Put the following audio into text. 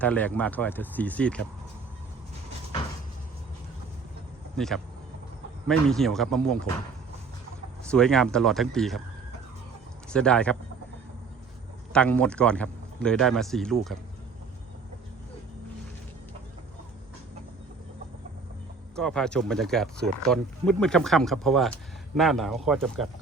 ถ้าแรงมากเขาอาจจะสีซีดครับ นี่ครับ ไม่มีเหี่ยวครับมะม่วงผม สวยงามตลอดทั้งปีครับ เสียดายครับ ตังหมดก่อนครับ เลยได้มา4ลูกครับ ก็พาชมบรรยากาศสวนตอนมืดๆค่ำๆครับ เพราะว่าหน้าหนาวข้อจำกัด